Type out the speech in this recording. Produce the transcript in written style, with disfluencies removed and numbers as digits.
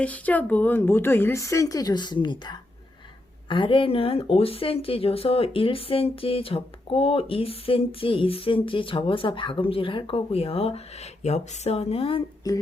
시접은 모두 1cm 줬습니다. 아래는 5cm 줘서 1cm 접고 2cm, 2cm 접어서 박음질 할 거고요. 옆선은